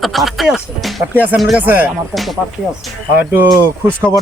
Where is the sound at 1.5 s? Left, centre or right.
Right.